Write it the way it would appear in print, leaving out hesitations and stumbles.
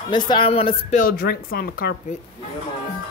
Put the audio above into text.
Mister, I want to spill drinks on the carpet. Give me a moment.